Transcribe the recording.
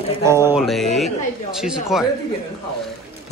欧蕾70块。